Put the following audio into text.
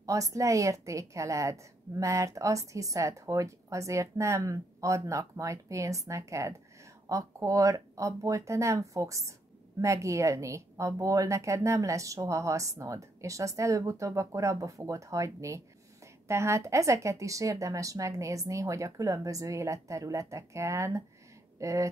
Azt leértékeled, mert azt hiszed, hogy azért nem adnak majd pénzt neked, akkor abból te nem fogsz megélni, abból neked nem lesz soha hasznod, és azt előbb-utóbb akkor abba fogod hagyni. Tehát ezeket is érdemes megnézni, hogy a különböző életterületeken.